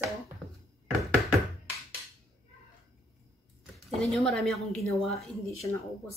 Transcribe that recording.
Tignan nyo, marami akong ginawa. Hindi siya naubos.